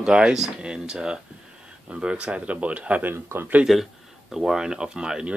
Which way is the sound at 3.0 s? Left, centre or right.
Right.